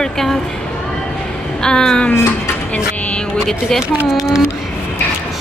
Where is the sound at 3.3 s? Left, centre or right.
Centre.